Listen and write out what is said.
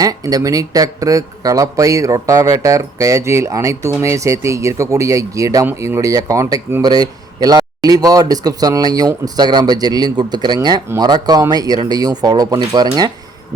இந்த mini tractor, கலப்பை, rotavator, கேஜில் அனைத்துமே சேர்த்து இருக்கக்கூடிய இடம், எங்களுடைய கான்டாக்ட் நம்பரு எல்லா தெளிவாக டிஸ்கிரிப்ஷன்லையும் இன்ஸ்டாகிராம் பேஜ்லையும் கொடுத்துக்கிறேங்க. மறக்காமல் இரண்டையும் ஃபாலோ பண்ணி பாருங்கள்.